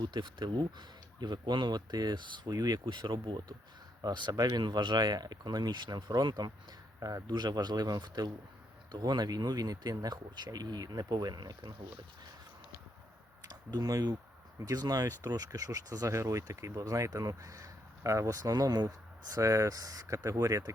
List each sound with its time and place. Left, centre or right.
0.3 s speech: right
4.0 s speech: right
13.5 s speech: right